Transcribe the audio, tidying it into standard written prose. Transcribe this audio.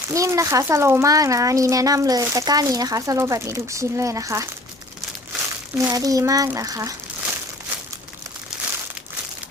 นิ่มนะคะ slow มากนะอันนี้แนะนำเลยตะกร้านี้นะคะ slow แบบนี้ทุกชิ้นเลยนะคะ เนื้อดีมากนะคะ